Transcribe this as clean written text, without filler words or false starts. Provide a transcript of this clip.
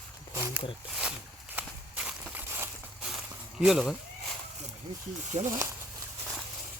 ভয়ঙ্কর একটা। কি হলো ভাই? কি হলো ভাই?